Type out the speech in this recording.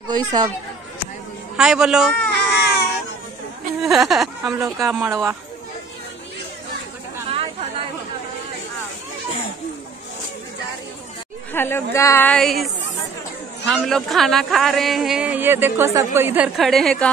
कोई सब हाय बोलो। हम लोग का मड़वा। हेलो गाइस, हम लोग खाना खा रहे हैं। ये देखो सबको इधर खड़े हैं।